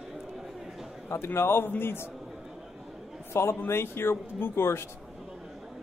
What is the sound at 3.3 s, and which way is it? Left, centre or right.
A man's voice, left.